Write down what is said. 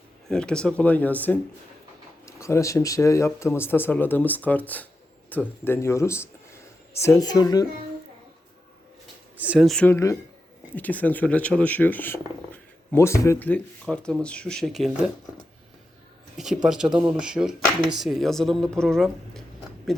Herkese kolay gelsin. Kara Şimşek'e yaptığımız, tasarladığımız kartı deniyoruz. Sensörlü iki sensörle çalışıyor. MOSFET'li kartımız şu şekilde. İki parçadan oluşuyor. Birisi yazılımlı program. Bir